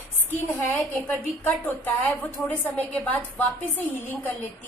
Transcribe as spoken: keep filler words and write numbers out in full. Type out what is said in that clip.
Skin है, कहीं पर भी कट होता है, वो थोड़े समय के बाद वापस से हीलिंग कर लेती।